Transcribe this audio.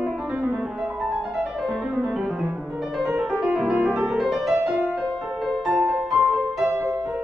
(no speech)